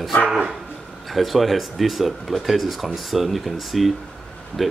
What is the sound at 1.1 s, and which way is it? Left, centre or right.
Speech, centre.